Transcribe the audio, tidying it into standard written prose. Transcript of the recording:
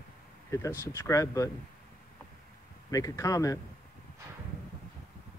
Hit that subscribe button. Make a comment.